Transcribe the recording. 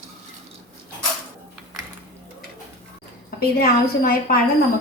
അപ്പോൾ ഇതിനാവശ്യമായ പഴം നമുക്ക്